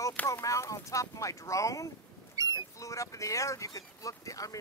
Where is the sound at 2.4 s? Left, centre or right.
Right.